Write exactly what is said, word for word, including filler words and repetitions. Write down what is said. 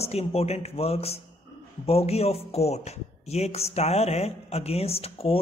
Important works Bogey of Court, ये एक satire है अगेंस्ट कोर्ट।